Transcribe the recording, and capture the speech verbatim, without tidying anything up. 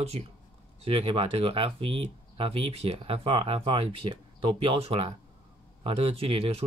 距，所以就可以把这个 F 一、F 一撇、F 二、F 二一撇都标出来，把这个距离这个数。